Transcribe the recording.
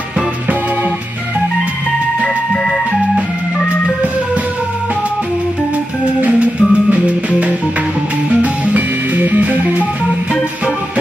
(no speech)